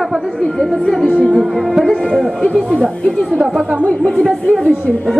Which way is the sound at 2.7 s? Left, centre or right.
Centre.